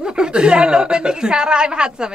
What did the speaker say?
Hadhowba ninkii kaa raacay maxaad samay?